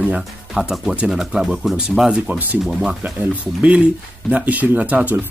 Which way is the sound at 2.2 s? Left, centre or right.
Right.